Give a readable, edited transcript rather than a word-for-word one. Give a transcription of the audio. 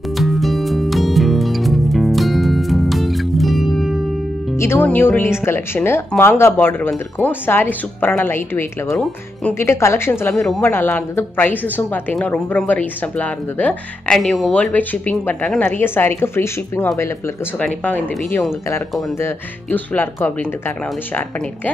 இதுவும் new release collection, மாங்காய் border வந்திருக்கும். சாரீ சூப்பரான லைட் வெயிட்டில் வரும். உங்ககிட்ட கலெக்ஷன்ஸ் எல்லாமே ரொம்ப நல்லா இருந்தது. ப்ரைஸஸும் பார்த்தீங்கன்னா ரொம்ப ரொம்ப ரீசனபிளாக இருந்தது. அண்ட் இவங்க world wide shipping பண்ணுறாங்க. நிறைய சாரீக்கு free shipping available இருக்குது. ஸோ கண்டிப்பாக இந்த வீடியோ உங்களுக்கு எல்லாருக்கும் வந்து யூஸ்ஃபுல்லாக இருக்கும் அப்படின்றதுக்காக நான் வந்து ஷேர் பண்ணியிருக்கேன்.